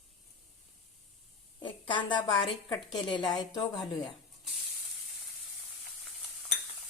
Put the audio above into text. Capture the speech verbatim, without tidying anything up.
एक कांदा बारीक कट केलेला आहे, तो घालूया.